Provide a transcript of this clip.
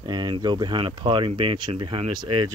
and go behind a potting bench and behind this edge.